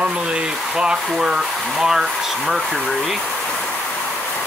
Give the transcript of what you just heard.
Normally Clockwork Marks Mercury.